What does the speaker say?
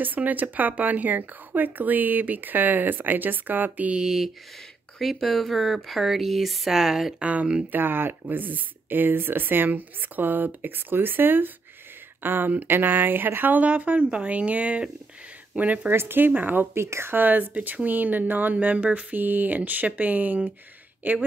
Just wanted to pop on here quickly because I just got the Creepover party set that is a Sam's Club exclusive. And I had held off on buying it when it first came out because between the non-member fee and shipping, it